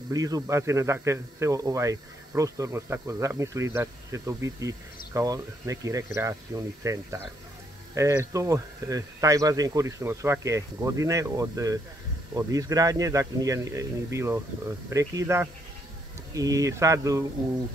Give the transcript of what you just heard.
Blizu bazena, dakle, ceo ovaj prostor smo tako zamislili da će to biti kao neki rekreacioni centar. Taj bazen koristimo svake godine od izgradnje, dakle nije ni bilo prekida. I sad u